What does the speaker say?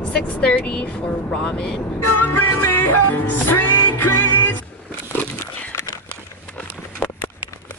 6:30 for ramen.